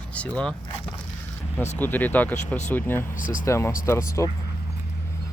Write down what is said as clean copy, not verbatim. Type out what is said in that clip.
Ціла. На скутері також присутня система старт-стоп.